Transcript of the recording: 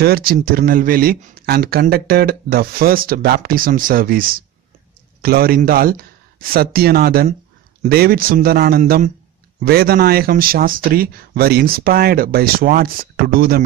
Church in Tirunelveli and conducted the first baptism service. Clorindal, Satyanathan, David Sundaranandam, Vedanayagam Shastri were inspired by Schwartz to do the